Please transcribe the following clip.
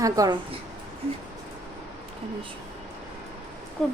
হ্যাঁ করো। এখানে এসো।